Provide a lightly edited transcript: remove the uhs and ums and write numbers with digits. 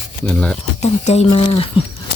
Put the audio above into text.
นั่นแหละ ตั้งใจมา